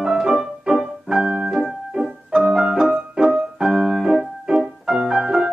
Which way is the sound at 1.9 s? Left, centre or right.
Centre.